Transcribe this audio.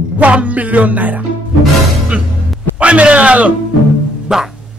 1 million naira. 1 million naira. Bam.